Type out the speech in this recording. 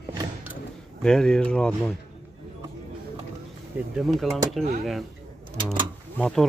Bari yeri родной. 7000 kilometr yurgan. Motor.